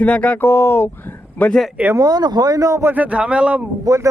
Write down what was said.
না কাকু বলছে এমন হয় না, বলছে ঝামেলা বলতে।